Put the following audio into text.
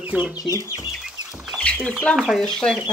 Piórki. Tu jest lampa jeszcze.